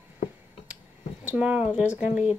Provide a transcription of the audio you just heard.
Tomorrow there's gonna be a